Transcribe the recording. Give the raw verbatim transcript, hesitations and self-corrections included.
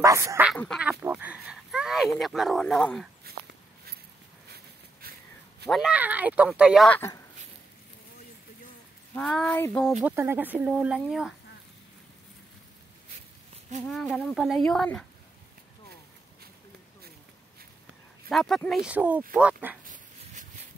Basa, mga apo. Ay, hindi ako marunong. Wala, itong tuyo. Ay, bobo talaga si lola nyo. Hmm, ganun pala yun. Dapat may supot.